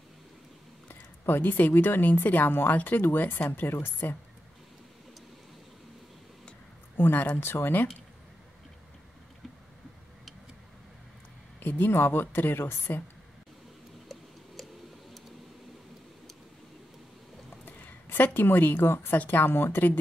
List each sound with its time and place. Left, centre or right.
0.8 s a woman's voice: left
7.0 s speech: left
11.6 s speech: left
11.9 s a woman's voice: left
18.0 s a woman's voice: left